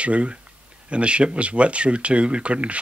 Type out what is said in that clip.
Through, and the ship was wet through too. We couldn't